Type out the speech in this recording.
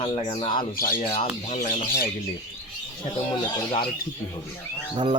ধান লাগানো আলু ধান লাগানো হয়ে গেলে সেটা মনে করো যে আরো ঠিকই হবে। ধান।